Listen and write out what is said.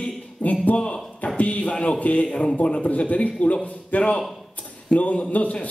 Un po' capivano che era un po' una presa per il culo, però non si